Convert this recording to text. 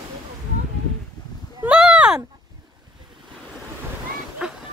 Mom!